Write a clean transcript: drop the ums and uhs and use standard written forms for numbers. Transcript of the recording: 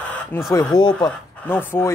Não foi roupa, não foi.